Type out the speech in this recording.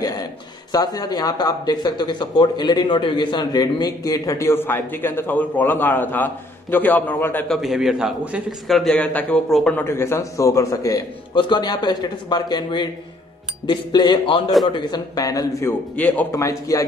गया है। साथ ही साथ यहाँ पे आप देख सकते हो कि support LED notification Redmi K30 और 5G के अंदर थोड़ा प्रॉब्लम आ रहा था, जो कि अब नॉर्मल टाइप का बिहेवियर था, उसे फिक्स कर दिया गया ताकि वो proper notification show कर सके। उसके बाद यहाँ पे status bar can be display on the notification panel view, ये ऑप्टिमाइज किया।